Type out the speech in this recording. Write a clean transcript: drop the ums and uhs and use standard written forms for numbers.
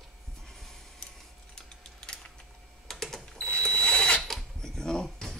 There we go.